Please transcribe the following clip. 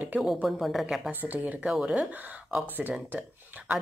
வரைக்கும் ஓப்பன் பண்ணுற கெப்பாசிட்டி இருக்க ஒரு ஆக்சிடென்ட்.